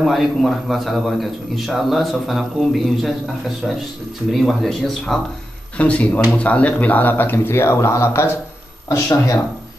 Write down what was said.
عليكم ورحمة الله تعالى وبركاته. إن شاء الله سوف نقوم بإنجاز آخر سؤال في التمرين 21 صفحة 50 والمتعلق بالعلاقات المترية أو العلاقات الشهيرة.